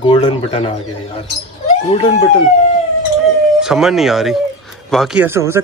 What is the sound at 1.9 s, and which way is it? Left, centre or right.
Speech, centre.